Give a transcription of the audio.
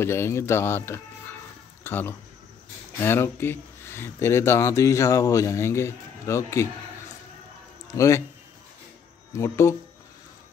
जाएंगे दांत। खा लो है रॉकी, तेरे दांत भी साफ हो जाएंगे रॉकी। ओए मोटू।